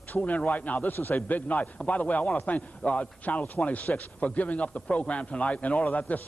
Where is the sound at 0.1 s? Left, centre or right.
Left.